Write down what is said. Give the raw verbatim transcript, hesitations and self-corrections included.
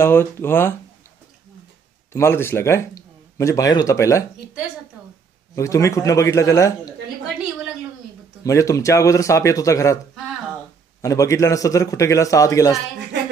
हो हा तुम्हाला दिसला काय? म्हणजे बाहेर होता पहिला? इथेच होतो. मग तुम्ही कुठनं बघितलं त्याला? इकडनं येऊ लागलो मी बुत्तूर. म्हणजे तुमच्या अगोदर साप येत होता घरात? हा. आणि बघितलं नसतं तर कुठं गेला असता? आत गेला असता. काय?